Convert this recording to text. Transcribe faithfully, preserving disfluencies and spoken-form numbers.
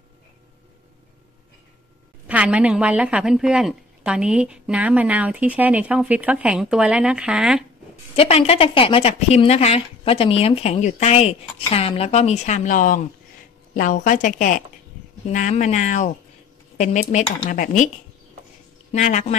ผ่านมาหนึ่งวันแล้วค่ะเพื่อนๆ ตอนนี้น้ำมะนาวที่แช่ในช่องฟิตก็แข็งตัวแล้วนะคะ เจ๊ปันก็จะแกะมาจากพิมพ์นะคะ ก็จะมีน้ำแข็งอยู่ใต้ชามแล้วก็มีชามรอง เราก็จะแกะ น้ำมะนาว เป็นเม็ดๆออกมาแบบนี้ น่ารักมาก